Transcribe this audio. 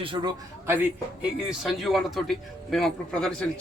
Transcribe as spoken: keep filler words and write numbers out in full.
చేసుడు. అది ఇది సంజీవనతోటి మేము అప్పుడు ప్రదర్శన.